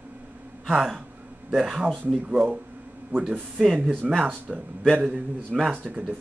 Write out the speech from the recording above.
How that house Negro would defend his master better than his master could defend.